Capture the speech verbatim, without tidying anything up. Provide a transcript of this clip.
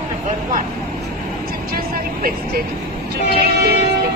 Number one. Passengers are requested to take their respective.